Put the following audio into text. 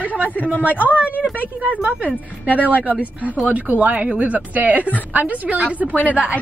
Every time I see them, I'm like, oh, I need to bake you guys muffins. Now they're like, oh, this pathological liar who lives upstairs. I'm just really disappointed that I